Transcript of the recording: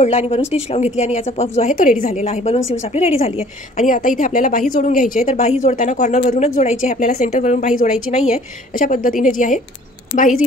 आणि वरून स्टिच लावून घेतली आणि याचा पफ जो आहे तो रेडी झालेला आहे. बलून स्लीव्स आपली रेडी झाली आहे. आणि आता इथे आपल्याला बाही जोडून घ्यायची आहे. तर बाही जोडताना कॉर्नरवरूनच जोडायची आहे, आपल्याला सेंटरवरून बाही जोडायची नाही आहे. अशा पद्धतीने जी आहे बाही जी.